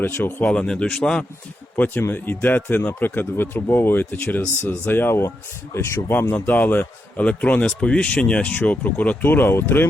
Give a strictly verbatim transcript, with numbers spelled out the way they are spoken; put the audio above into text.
Ухвала не дійшла. Потім йдете, наприклад, витребовуєте через заяву, щоб вам надали електронне сповіщення, що прокуратура отримала.